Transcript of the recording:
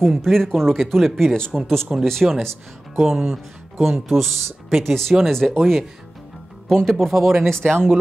Cumplir con lo que tú le pides, con tus condiciones, con tus peticiones de, oye, ponte por favor en este ángulo.